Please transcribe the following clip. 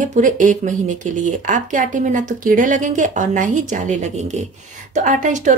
पूरे एक महीने के लिए। आपके आटे में ना तो कीड़े लगेंगे और ना ही जाले लगेंगे। तो आटा स्टोर।